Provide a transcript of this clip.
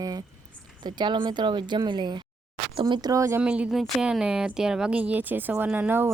તો ચાલો મિત્રો, હવે જમી લઈએ. તો મિત્રો, જમી લીધું છે અને અત્યારે વાગી ગયા છે સવારના 9.